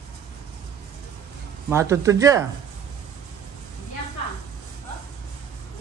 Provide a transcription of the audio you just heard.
Matudtud ya.